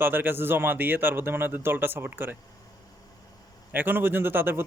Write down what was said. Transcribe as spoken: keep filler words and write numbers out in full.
তাদের কাছে জমা দিয়ে তারপর মনে হয় দলটা সাপোর্ট করে। এখনও পর্যন্ত তাদের প্রতি।